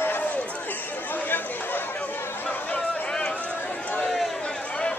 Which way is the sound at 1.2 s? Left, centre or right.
Left.